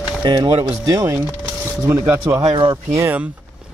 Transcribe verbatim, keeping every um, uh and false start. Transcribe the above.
And what it was doing is when it got to a higher R P M,